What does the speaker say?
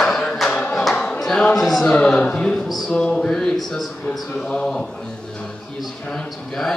Towns is a beautiful soul, very accessible to all, and he is trying to guide.